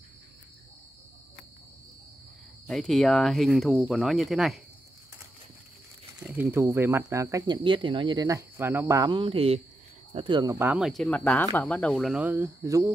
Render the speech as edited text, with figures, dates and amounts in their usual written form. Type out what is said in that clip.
Đấy thì hình thù của nó như thế này. Hình thù về mặt cách nhận biết thì nó như thế này. Và nó bám thì nó thường là bám ở trên mặt đá và bắt đầu là nó rũ.